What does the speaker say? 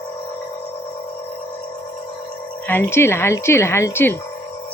हलशील हलशील हलशील.